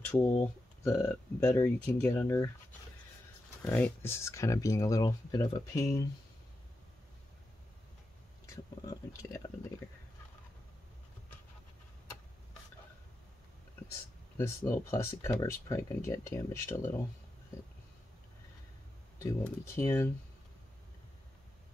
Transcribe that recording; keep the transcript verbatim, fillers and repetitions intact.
Tool, the better you can get under. All right, this is kind of being a little bit of a pain. Come on, get out of there. This, this little plastic cover is probably gonna get damaged a little, but do what we can.